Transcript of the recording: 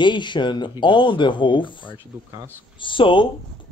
On the roof. Parte do casco. So.